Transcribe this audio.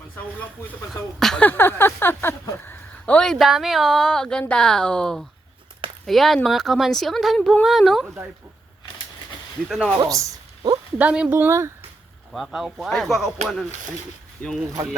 Pansahog lang po ito, pansahog. Uy, dami oh. Ganda oh. Ayan, mga kamansi. Oh, ang daming bunga, no? Oh, dahil po. Dito na ako. Oops. Oh, daming bunga. Kuha ka upuan. Ay, kuha ka upuan. Ay, yung hagdan.